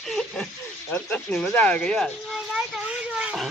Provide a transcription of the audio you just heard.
હર્ષદની મજા આવે ગઈ યાર.